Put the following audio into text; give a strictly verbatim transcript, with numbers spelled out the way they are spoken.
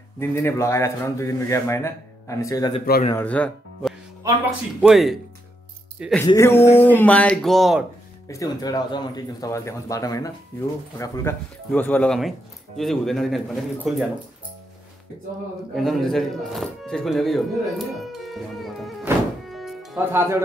दिनदिनै भ्लग आइरहेको छ भने दुई दिनको ग्यापमा होइन। अनि चाहिँ यता चाहिँ प्रवीणहरू छ। अनबक्सिङ। ओइ ओ my God, यस्तै हुन्छ एउटा। अझ म के के हुन्छ तपाईँलाई देखाउँछु बाटोमा होइन। यो हल्का फुल्का लुगा सुगा लगाऊँ है। यो चाहिँ हुँदैन यिनीहरूले भनेर यो खोलिदिइहालौँ। हेर्नु यसरी यसरी खोल्ने कि यो देखाउँछु बाटोमा। थाहा छ एउटा।